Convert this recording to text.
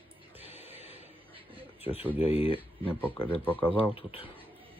Щось от я її не показав тут.